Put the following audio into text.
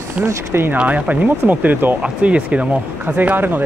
涼しくていいな。やっぱり荷物持ってると暑いですけども、風があるので。